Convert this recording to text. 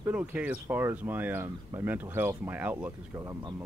It's been okay as far as my mental health and my outlook is going. I'm a